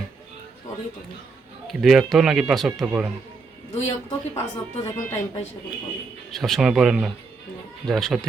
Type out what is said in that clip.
পড়ি তো। কি দুই ওয়াক্ত নাকি পাঁচ ওয়াক্ত পড়েন? দুই ওয়াক্ত কি পাঁচ ওয়াক্ত, যখন টাইম পাই সেখন পড়ি। সবসময় পড়েন না? না। যাক, সত্যি।